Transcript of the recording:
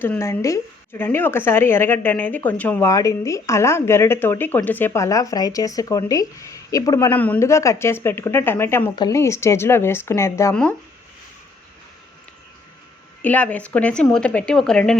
ఉందండి. చూడండి, ఒకసారి ఎర్రగడ్డ అనేది కొంచెం వాడింది. అలా గరిటెతోటి కొంచెంసేపు అలా ఫ్రై చేసుకోండి. ఇప్పుడు మనం ముందుగా కట్ చేసి పెట్టుకున్న టమాటా ముక్కల్ని ఈ స్టేజ్లో వేసుకునేద్దాము. ఇలా వేసుకునేసి మూత పెట్టి ఒక 2